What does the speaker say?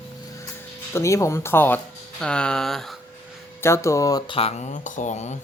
ตัวนี้ผมถอด เจ้าตัวถังของ